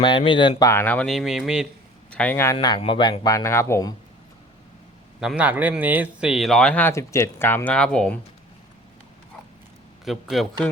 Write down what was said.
แมนมีดเดินป่านะวันนี้มีมีดใช้งานหนักมาแบ่งปันนะครับผม น้ำหนักเล่มนี้ 457 กรัมนะครับผม เกือบเกือบครึ่ง